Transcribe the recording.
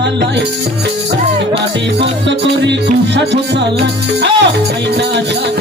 চালাই, পানি বন্ধ করি কুশাসন চালাই। আইনা।